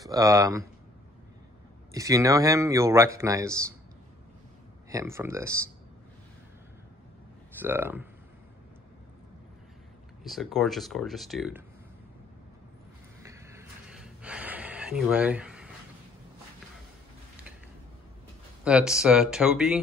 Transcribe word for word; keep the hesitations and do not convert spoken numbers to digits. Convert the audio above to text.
Um, if you know him, you'll recognize him from this. He's, um, he's a gorgeous, gorgeous dude. Anyway, that's uh, Toby.